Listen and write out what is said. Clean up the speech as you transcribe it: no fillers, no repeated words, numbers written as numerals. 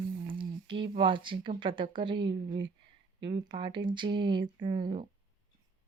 Keep watching. ప్రతి ఒక్కరు ఇవి పాటించి.